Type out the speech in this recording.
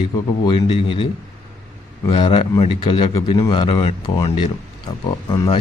ഒക്കെ പോയിട്ടുണ്ടെങ്കിൽ വേറെ മെഡിക്കൽ ചെക്കപ്പിനും വേറെ പോകേണ്ടി വരും. അപ്പോൾ നന്നായി.